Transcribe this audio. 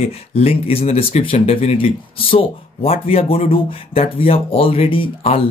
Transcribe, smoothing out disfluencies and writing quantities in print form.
Link is in the description, definitely. So what we are going to do, that we have already a